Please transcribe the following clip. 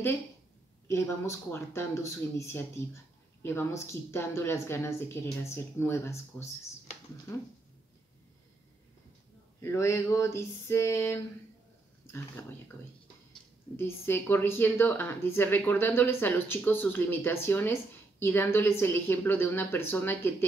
Le vamos coartando su iniciativa, le vamos quitando las ganas de querer hacer nuevas cosas. Luego dice, acá voy. Dice, corrigiendo, dice, recordándoles a los chicos sus limitaciones y dándoles el ejemplo de una persona que